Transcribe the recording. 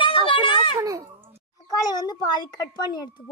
தக்காளி வந்து பாதி கட் பண்ணி எடுத்துப்போம்.